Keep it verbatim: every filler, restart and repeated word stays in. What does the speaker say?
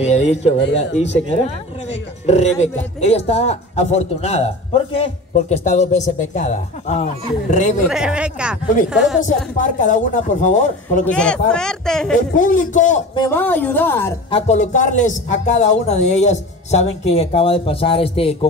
Había dicho, ¿verdad? ¿Y señora? Rebeca. Rebeca. Ella está afortunada. ¿Por qué? Porque está dos veces becada. Ah, sí. Rebeca. Rebeca. Muy bien, colóquense al par cada una, por favor. Colóquense ¡Qué al par. Suerte! El público me va a ayudar a colocarles a cada una de ellas. Saben que acaba de pasar este...